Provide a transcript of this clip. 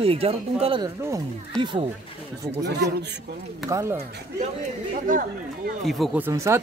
Jarod dong kalah dari dong. Vivo. Vivo 01 kalah. Vivo 01.